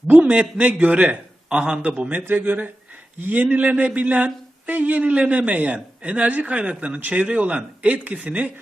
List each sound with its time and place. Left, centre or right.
0.2 s speech: right
2.0 s speech: right